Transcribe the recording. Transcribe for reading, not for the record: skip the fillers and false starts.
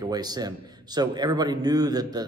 Away Sim. So everybody knew that the